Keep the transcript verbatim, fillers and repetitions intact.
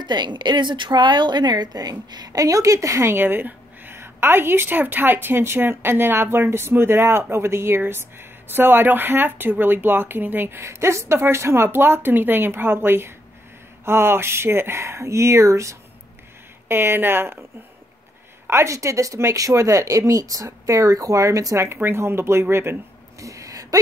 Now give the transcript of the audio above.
Thing. It is a trial and error thing, and you'll get the hang of it. I used to have tight tension, and then I've learned to smooth it out over the years, so I don't have to really block anything. This is the first time I blocked anything in probably, oh shit, years. And uh, I just did this to make sure that it meets fair requirements and I can bring home the blue ribbon. But